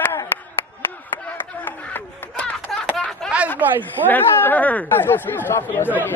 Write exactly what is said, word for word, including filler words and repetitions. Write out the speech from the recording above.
That is my Yes, sir. Let's go. Talk for the rest of the game.